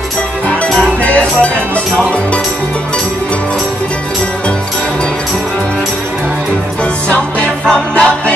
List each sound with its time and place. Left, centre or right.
1.0 s music: left
6.8 s music: left